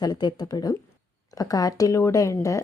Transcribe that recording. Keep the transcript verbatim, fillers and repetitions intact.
സ്ഥലത്ത് എത്തപ്പെടും. അപ്പോൾ കാറ്റിലൂടെ ഉണ്ട്.